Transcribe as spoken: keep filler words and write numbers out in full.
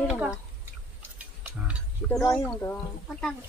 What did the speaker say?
Chị tôi đói không được.